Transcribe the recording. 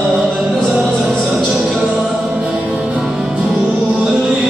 Na zázrak sa čaká.